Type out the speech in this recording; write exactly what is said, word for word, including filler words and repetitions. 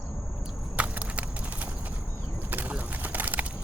Kulang.